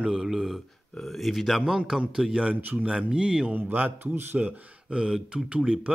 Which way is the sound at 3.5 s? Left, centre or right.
Right.